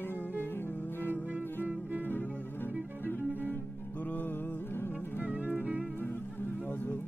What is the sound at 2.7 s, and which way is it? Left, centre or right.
Bowed string instrument, right.